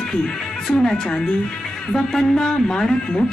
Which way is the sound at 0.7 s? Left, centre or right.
Centre.